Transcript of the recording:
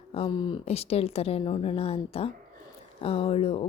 ಎಷ್ಟು ಹೇಳ್ತಾರೆ ನೋಡೋಣ ಅಂತ. ಅವಳು.